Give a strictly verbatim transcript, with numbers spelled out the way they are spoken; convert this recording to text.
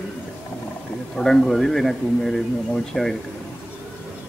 தொடங்குவதில் எனக்கு உண்மையிலே மகிழ்ச்சியாக இருக்கிறது.